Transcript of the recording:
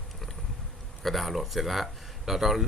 ก็ดาวน์โหลดเสร็จแล้ว เราต้อง